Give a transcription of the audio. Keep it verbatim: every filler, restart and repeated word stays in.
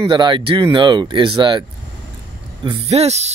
That I do note is that this